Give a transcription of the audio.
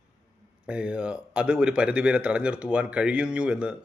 അത് ഒരു പരിധിവരെ തടഞ്ഞു നിർത്തുവാൻ കഴിയുന്നു എന്ന്.